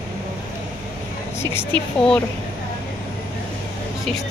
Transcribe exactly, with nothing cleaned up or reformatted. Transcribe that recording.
Sixty-four.